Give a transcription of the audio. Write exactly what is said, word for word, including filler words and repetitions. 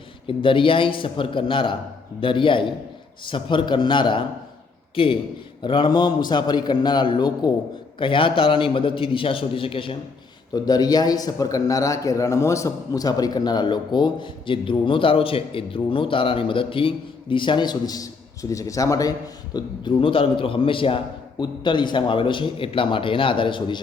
કે દરિયાઈ સફર કરનારા દરિયાઈ સફર કરનારા કે રણમાં મુસાફરી કરનારા લોકો કયા તારાની મદદથી દિશા શોધી શકે છે? તો દરિયાઈ સફર કરનારા કે રણમાં મુસાફરી કરનારા લોકો જે ધ્રુવનો તારો છે એ ધ્રુવનો તારાની મદદથી દિશાને શોધી શોધી શકે. શા માટે? તો ધ્રુવનો તારો મિત્રો હંમેશા ઉત્તર દિશામાં આવેલો છે, એટલા માટે એના આધારે શોધી શકે.